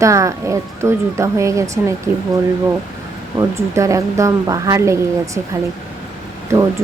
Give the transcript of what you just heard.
এত জুতা হয়ে গেছে না কি বলবো, ওর জুতার একদম বাহার লেগে গেছে খালি। তো।